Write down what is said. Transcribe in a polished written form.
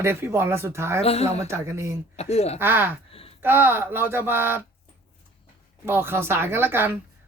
Deck พี่บอลแล้วสุดท้ายเรามาจัดกันเอง เพื่อ ก็เราจะมา บอกข่าวสารกันละกัน